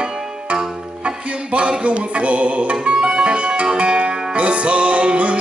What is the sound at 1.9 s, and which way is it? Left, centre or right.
Speech, right.